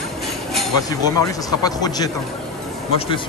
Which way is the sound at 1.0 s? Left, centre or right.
Centre.